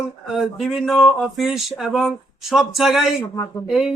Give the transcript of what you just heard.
বিভিন্ন অফিস এবং সব জায়গায় এই।